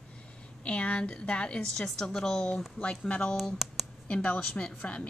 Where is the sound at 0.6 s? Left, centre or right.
Left.